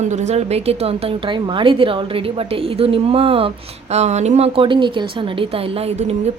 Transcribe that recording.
ಒಂದು ರಿಸಲ್ಟ್ ಬೇಕಿತ್ತು ಅಂತ ನೀವು ಟ್ರೈ ಮಾಡಿದ್ದೀರಾ ಆಲ್ರೆಡಿ. ಬಟ್ ಇದು ನಿಮ್ಮ ಅಕಾರ್ಡಿಂಗ್ ಈ ಕೆಲಸ ನಡೀತಾ ಇಲ್ಲ. ಇದು ನಿಮಗೆ.